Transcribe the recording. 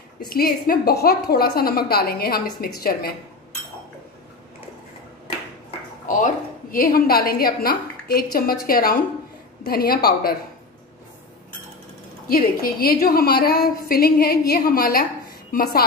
इसलिए इसमें बहुत थोड़ा सा नमक डालेंगे हम इस मिक्सचर में। और ये हम डालेंगे अपना 1 चम्मच के अराउंड धनिया पाउडर। ये देखिए, ये जो हमारा फिलिंग है, ये हमारा मसाला।